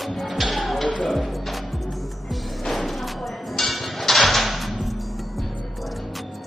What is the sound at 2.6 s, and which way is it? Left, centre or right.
Music, centre.